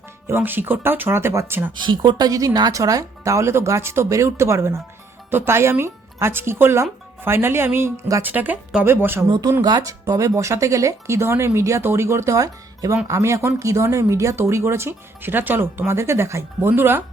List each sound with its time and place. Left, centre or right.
0.3 s speech: right
1.5 s speech: right
2.2 s speech: right
8.2 s speech: right
9.7 s speech: right
11.8 s speech: right
15.9 s speech: right